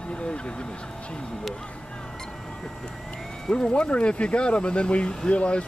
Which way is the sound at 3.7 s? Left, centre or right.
Left.